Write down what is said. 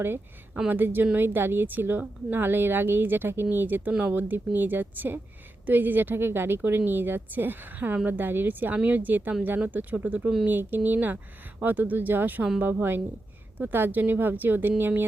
আমাদের জন্যই দাঁড়িয়েছিল, নাহলে এর আগেই জ্যাঠাকে নিয়ে যেত, নবদ্বীপ নিয়ে যাচ্ছে। তো এই যে জ্যাঠাকে গাড়ি করে নিয়ে যাচ্ছে আর আমরা দাঁড়িয়ে রয়েছি। আমিও যেতাম জানো তো, ছোটো দুটো মেয়েকে নিয়ে না অত দূর যাওয়া সম্ভব হয়নি, তো তার জন্যই ভাবছি ওদের নিয়ে আমি।